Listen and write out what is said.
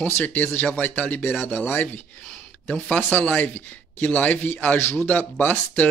Com certeza já vai estar liberada a live. Então faça live, que live ajuda bastante.